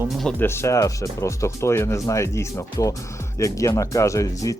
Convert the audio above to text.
Воно дешевше, просто хто, я не знаю дійсно, хто, як Гена каже, звідки.